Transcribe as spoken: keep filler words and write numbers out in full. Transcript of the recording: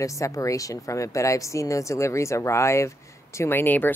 Of separation from it, but I've seen those deliveries arrive to my neighbor's.